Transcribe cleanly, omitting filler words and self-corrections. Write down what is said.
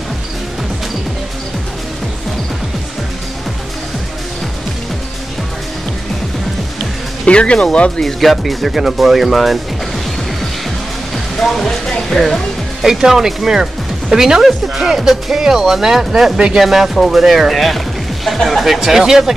You're gonna love these guppies. They're gonna blow your mind. Here. Hey Tony, come here. Have you noticed the tail on that big MF over there? Yeah, got a big tail. He has like